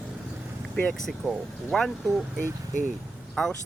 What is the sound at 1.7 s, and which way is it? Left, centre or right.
Speech, centre.